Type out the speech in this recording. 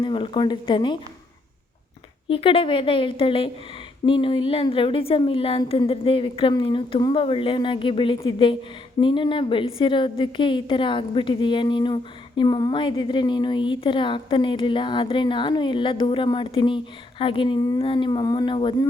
ಮಲ್ಕೊಂಡಿರ್ತಾನೆ. ಈ ಕಡೆ ವೇದ ಹೇಳ್ತಾಳೆ, ನೀನು ಇಲ್ಲ ಅಂದ್ರೆ ರೌಡಿಸಮ್ ಇಲ್ಲ ಅಂತಂದ್ರೆ ವಿಕ್ರಮ್ ನೀನು ತುಂಬ ಒಳ್ಳೆಯವನಾಗಿ ಬೆಳೀತಿದ್ದೆ, ನಿನ್ನನ್ನು ಬೆಳೆಸಿರೋದಕ್ಕೆ ಈ ಥರ ಆಗಿಬಿಟ್ಟಿದೀಯ ನೀನು. ನಿಮ್ಮಮ್ಮ ಇದ್ದಿದ್ರೆ ನೀನು ಈ ಥರ ಆಗ್ತಾನೆ ಇರಲಿಲ್ಲ. ಆದರೆ ನಾನು ಎಲ್ಲ ದೂರ ಮಾಡ್ತೀನಿ, ಹಾಗೆ ನಿನ್ನ ನಿಮ್ಮಮ್ಮನ ಒಂದು.